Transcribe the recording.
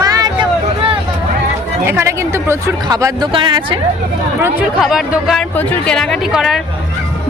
এখানে কিন্তু প্রচুর খাবার দোকান আছে, প্রচুর খাবার দোকান, প্রচুর কেনাকাটি করার।